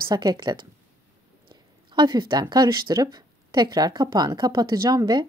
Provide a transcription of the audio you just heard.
Sarımsak ekledim. Hafiften karıştırıp tekrar kapağını kapatacağım ve